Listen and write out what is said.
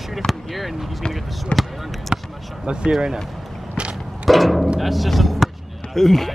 Shoot it from here, and he's going to get the switch right under. This is my shot. Let's see it right now. That's just unfortunate.